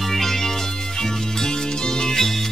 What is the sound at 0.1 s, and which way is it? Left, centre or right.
Music, centre.